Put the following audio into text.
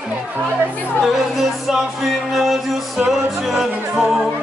Is this something that you're searching for?